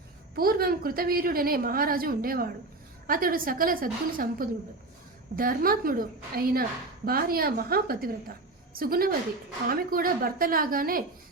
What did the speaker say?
పూర్వం కృతవీర్యుడనే మహారాజు ఉండేవాడు. అతడు సకల సద్గుణ సంపదుడు, ధర్మాత్ముడు అయిన భార్య మహాపతివ్రత సుగుణవతి. ఆమె కూడా భర్తలాగానే.